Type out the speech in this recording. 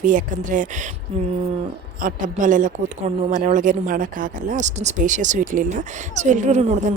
ಯಾಕಂದರೆ ಆ ಟಬ್ಬಲ್ಲೆಲ್ಲ ಕೂತ್ಕೊಂಡು ಮನೆಯೊಳಗೇನು ಮಾಡೋಕ್ಕಾಗಲ್ಲ, ಅಷ್ಟೊಂದು ಸ್ಪೇಷಿಯಸ್ಸು ಇರಲಿಲ್ಲ. ಸೊ ಎಲ್ಲರೂ ನೋಡ್ದಂಗೆ.